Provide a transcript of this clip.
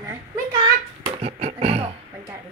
นะไม่กัด มันก็บอกมันกัด